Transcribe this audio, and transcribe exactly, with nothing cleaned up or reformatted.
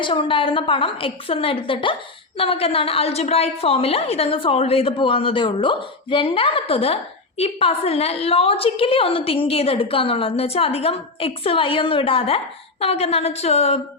ഉണ്ടായിരുന്ന പണം എക്സ് എന്ന് എടുത്തിട്ട് നമുക്ക് എന്താണ് അൾജിബ്രായിക് ഫോമിൽ ഇതങ്ങ് സോൾവ് ചെയ്ത് പോകാവുന്നതേ ഉള്ളൂ. രണ്ടാമത്തത് ഈ പസിലിനെ ലോജിക്കലി ഒന്ന് തിങ്ക് ചെയ്തെടുക്കുക എന്നുള്ളത്. എന്ന് വെച്ചാൽ അധികം എക്സ് വൈ ഒന്നും ഇടാതെ നമുക്കെന്താണ്?